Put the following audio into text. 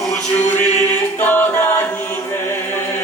우주를 떠다니네.